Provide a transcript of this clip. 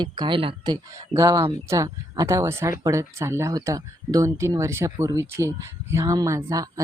काय लागतंय? गाव आमचा आता वसाड पडत चालला होता. 2-3 वर्षांपूर्वीचा हा माझा.